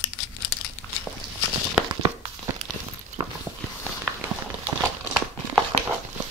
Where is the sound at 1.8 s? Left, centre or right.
Right.